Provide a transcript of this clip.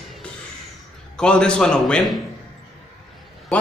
Call this one a win?